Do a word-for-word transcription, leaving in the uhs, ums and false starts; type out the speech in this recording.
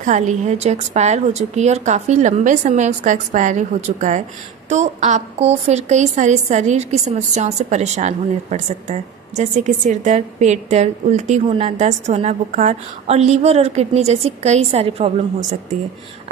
खा ली है जो एक्सपायर हो चुकी है और काफ़ी लंबे समय उसका एक्सपायरी हो चुका है, तो आपको फिर कई सारे शरीर की समस्याओं से परेशान होने पड़ सकता है, जैसे कि सिर दर्द, पेट दर्द, उल्टी होना, दस्त होना, बुखार और लीवर और किडनी जैसी कई सारी प्रॉब्लम हो सकती है।